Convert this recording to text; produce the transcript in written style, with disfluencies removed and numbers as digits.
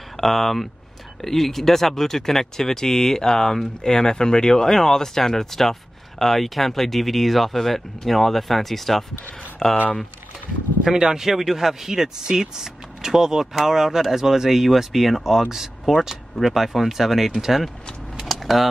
It does have Bluetooth connectivity, AM, FM radio, you know, all the standard stuff. You can play DVDs off of it, you know, all the fancy stuff. Coming down here, we do have heated seats, 12-volt power outlet, as well as a USB and aux port, RIP iPhone 7, 8, and 10.